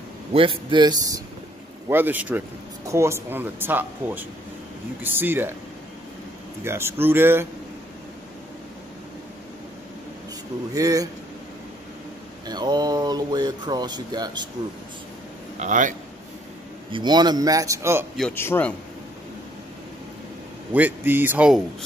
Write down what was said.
With this weather stripping, of course, on the top portion, you can see that. You got a screw there, screw here, and all the way across you got screws. All right. You want to match up your trim with these holes.